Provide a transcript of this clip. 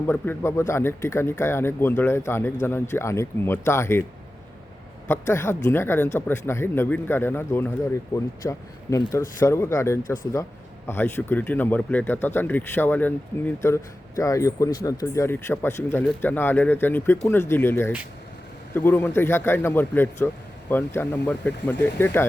Number प्लेटबाबत अनेक ठिकाणी काय अनेक गोंधळ आहेत, अनेक जणांची अनेक मतं आहेत. फक्त हा जुन्या गाड्यांचा प्रश्न आहे. नवीन गाड्यांना 2019च्या नंतर सर्व गाड्यांच्यासुद्धा हाय security number plate येतात. आणि रिक्षावाल्यांनी तर त्या 19 नंतर ज्या रिक्षा पासिंग झाल्या त्यांना आलेल्या त्यांनी फेकूनच दिलेले आहेत. ते गुरु म्हणतं ह्या काय नंबर प्लेटचं, पण त्या नंबर प्लेटमध्ये डेटा आहे.